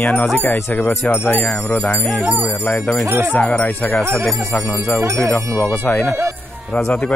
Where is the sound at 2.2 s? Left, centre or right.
Right.